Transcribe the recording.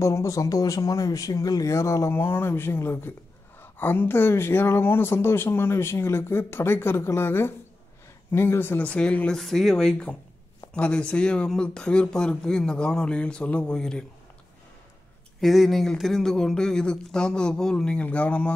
ரொம்ப சந்தோஷமான விஷயங்கள் ஏராளமான விஷயங்கள் இருக்குது. அந்த ஏராளமான சந்தோஷமான விஷயங்களுக்கு தடைக்கற்களாக நீங்கள் சில செயல்களை செய்ய வைக்கும். அதை செய்யாமல் தவிர்ப்பதற்கு இந்த காணொலியில் சொல்ல போகிறேன். இதை நீங்கள் தெரிந்து கொண்டு இதுக்கு தகுந்தது போல் நீங்கள் கவனமாக.